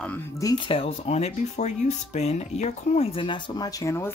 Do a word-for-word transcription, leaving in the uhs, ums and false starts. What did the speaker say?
Um, details on it before you spend your coins, and that's what my channel is.